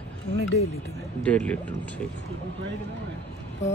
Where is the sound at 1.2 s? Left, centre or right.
Centre.